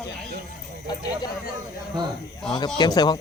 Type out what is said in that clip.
เอาครับเกมเสิร์ฟของ